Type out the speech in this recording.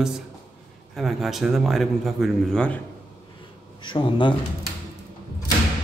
Hemen karşıda da ayrı bir mutfak bölümümüz var. Şu anda.